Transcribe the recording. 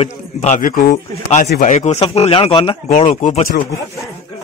भाभी को, आसिफ भाई को, सबको ल्याण कौन ना, गौड़ों को, बछड़ों को।